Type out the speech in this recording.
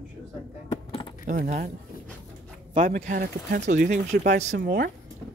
No, they're not. 5 mechanical pencils. Do you think we should buy some more?